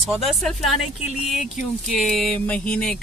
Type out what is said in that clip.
सौदा सेल्फ लाने के लिए, क्योंकि महीने।